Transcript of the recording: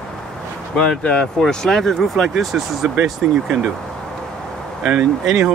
But for a slanted roof like this, this is the best thing you can do. And in any